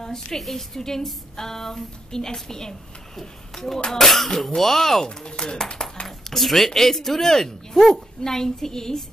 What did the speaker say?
Straight A students in SPM. So Wow. Straight A student. Yeah. Woo. Ninth is.